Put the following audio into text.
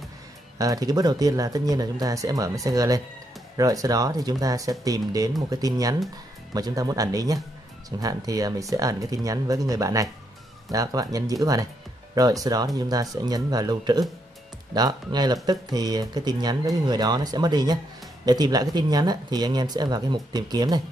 Thì cái bước đầu tiên là tất nhiên là chúng ta sẽ mở Messenger lên. Rồi sau đó thì chúng ta sẽ tìm đến một cái tin nhắn mà chúng ta muốn ẩn đi nhé. Chẳng hạn thì mình sẽ ẩn cái tin nhắn với cái người bạn này. Đó, các bạn nhấn giữ vào này. Rồi sau đó thì chúng ta sẽ nhấn vào lưu trữ. Đó, ngay lập tức thì cái tin nhắn với cái người đó nó sẽ mất đi nhé. Để tìm lại cái tin nhắn á, thì anh em sẽ vào cái mục tìm kiếm này.